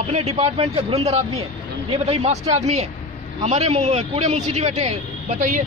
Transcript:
अपने डिपार्टमेंट के धुरंधर आदमी है, ये बताइए, मास्टर आदमी है, हमारे कूड़े मुंशी जी बैठे हैं, बताइए।